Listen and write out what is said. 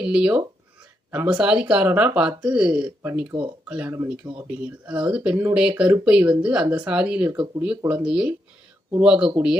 இல்லையோ, நம்ம சாதிக்காரனாக பார்த்து பண்ணிக்கோ, கல்யாணம் பண்ணிக்கோ அப்படிங்கிறது. அதாவது பெண்ணுடைய கருப்பை வந்து அந்த சாதியில் இருக்கக்கூடிய குழந்தையை உருவாக்கக்கூடிய.